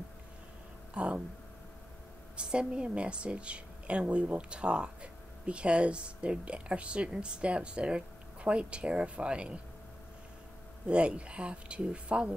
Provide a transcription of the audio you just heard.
Send me a message and we will talk, because there are certain steps that are quite terrifying that you have to follow.